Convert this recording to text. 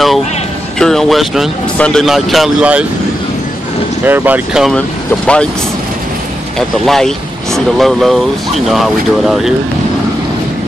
Pure and Western, Sunday night Cali life. Everybody coming, the bikes at the light, see the Lolos, you know how we do it out here.